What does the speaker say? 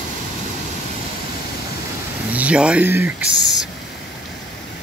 Yikes!